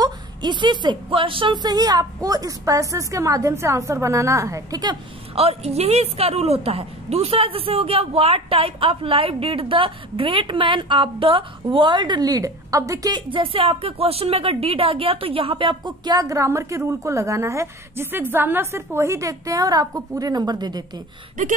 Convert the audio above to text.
इसी से क्वेश्चन से ही आपको इस पैसेज के माध्यम से आंसर बनाना है, ठीक है। और यही इसका रूल होता है। दूसरा जैसे हो गया what type of life did the great man of the world lead. अब देखिए जैसे आपके क्वेश्चन में अगर did आ गया तो यहाँ पे आपको क्या ग्रामर के रूल को लगाना है, जिसे एग्जामिनर सिर्फ वही देखते हैं और आपको पूरे नंबर दे देते हैं। देखिए।